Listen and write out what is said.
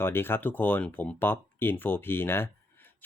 วัสดีครับทุกคนผมป๊อป InfoP นะ